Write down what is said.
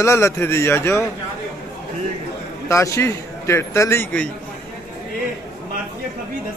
लथे दी जो ताशी टेटली गई।